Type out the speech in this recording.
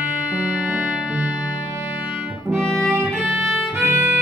(no speech)